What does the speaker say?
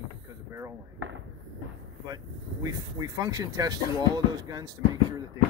because of barrel length. But we function test through all of those guns to make sure that they